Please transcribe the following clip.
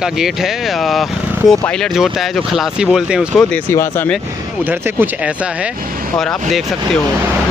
का गेट है, को पायलट जो होता है, जो खलासी बोलते हैं उसको देसी भाषा में, उधर से कुछ ऐसा है और आप देख सकते हो।